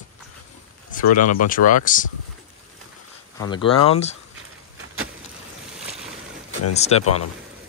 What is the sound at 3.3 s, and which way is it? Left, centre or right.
Speech, centre.